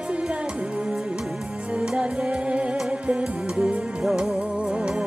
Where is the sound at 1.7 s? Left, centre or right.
Centre.